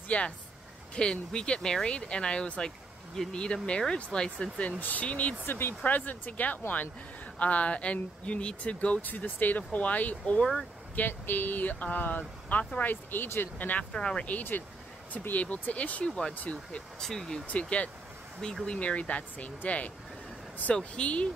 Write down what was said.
Yes. Can we get married? And I was like, you need a marriage license and she needs to be present to get one. And you need to go to the state of Hawaii or get a authorized agent, an after-hour agent, to be able to issue one to you to get legally married that same day. So he